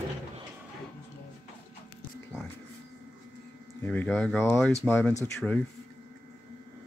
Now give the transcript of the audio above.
Play. Here we go, guys. Moment of truth.